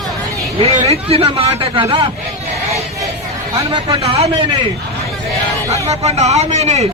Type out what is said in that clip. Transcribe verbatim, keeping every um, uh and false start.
మీరిచ్చిన మాట కదా. హన్మకొండ హామీని, హన్మకొండ హామీని.